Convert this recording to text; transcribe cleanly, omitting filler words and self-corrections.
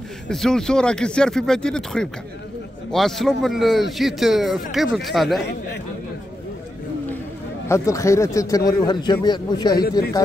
زوزو راه كزار في مدينة خريبكة، واصلوا من جيت فقيه بن صالح. هاد الخيرات تنوريوها لجميع المشاهدين.